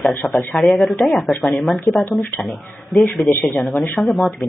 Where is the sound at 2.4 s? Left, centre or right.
Centre.